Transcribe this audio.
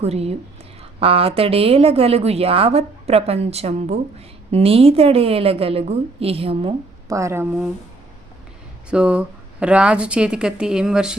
కురియు. ఆతడేల గలుగు యావత్ ప్రపంచంబు నీతడేల గలుగు ఇహము పరము. సో రాజు చేతికత్తి ఏం?